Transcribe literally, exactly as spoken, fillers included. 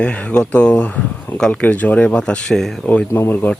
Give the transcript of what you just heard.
গত কালকের ঝড়ে বাতাসে ওহিদ মামুর ঘর।